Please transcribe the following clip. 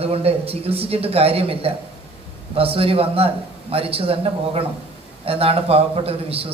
അതുകൊണ്ട് ചികിത്സിച്ചിട്ട് കാര്യമില്ല, വസൂരി വന്നാൽ മരിച്ചു തന്നെ പോകണം എന്നാണ് പാവപ്പെട്ടവർ വിശ്വസിക്കുന്നത്.